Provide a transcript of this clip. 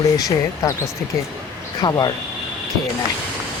এসে তার কাছ থেকে খাবার খেয়ে নেয়।